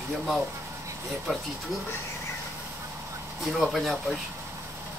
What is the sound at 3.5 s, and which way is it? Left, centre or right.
Speech, centre.